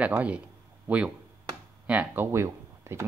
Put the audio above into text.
Là có gì? Will nha, có will. Thì chúng.